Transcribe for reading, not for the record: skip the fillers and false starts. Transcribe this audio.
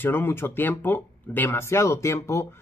Mucho tiempo, demasiado tiempo.